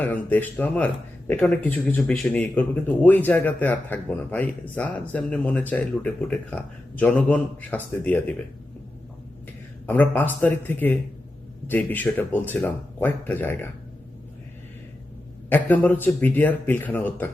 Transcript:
কারণ দেশ তো আমার, এ কারণে কিছু কিছু বিষয় নিয়ে করবো, কিন্তু ওই জায়গাতে আর থাকবো না ভাই। যার যেমনি মনে চায় লুটে পুটে খা, জনগণ শাস্তি দিয়ে দিবে। আমরা 5 তারিখ থেকে যে বিষয়টা বলছিলাম, কয়েকটা জায়গা। এক নম্বর হচ্ছে বিডিআর পিলখানা হত্যা।